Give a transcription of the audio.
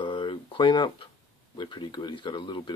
So clean up, we're pretty good. He's got a little bit